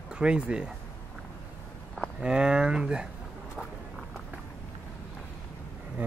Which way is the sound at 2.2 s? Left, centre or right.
Centre.